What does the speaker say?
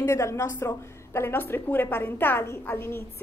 Dalle nostre cure parentali all'inizio.